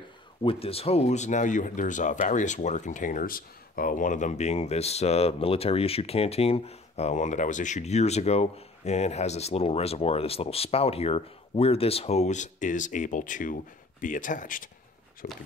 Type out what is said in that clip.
With this hose, now there's various water containers, one of them being this military-issued canteen, one that I was issued years ago, and has this little reservoir, this little spout here, where this hose is able to be attached. So.